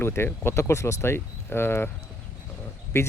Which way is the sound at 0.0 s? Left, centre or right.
Left.